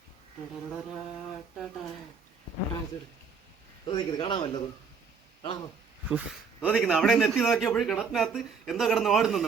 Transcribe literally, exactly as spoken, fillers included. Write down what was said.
തോന്നിക്കുന്നത് കാണാമല്ലത്, കാണാമോ? തോന്നിക്കുന്നത് അവിടെ നിന്ന് എത്തി നോക്കിയപ്പോഴും കിണറ്റിനകത്ത് എന്തോ കിടന്ന് ഓടുന്നു.